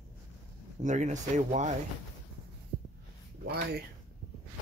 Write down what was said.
And they're going to say, why? Why?